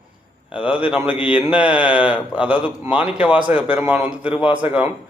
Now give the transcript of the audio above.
அதாவது நம்மளுக்கு என்ன, அதாவது மாணிக்க வாசக பெருமான் வந்து திருவாசகம்.